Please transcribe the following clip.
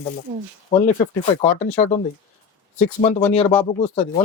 Only 55. Cotton shirt ఉంది. 6 month 1 year బాబుకు వస్తుంది.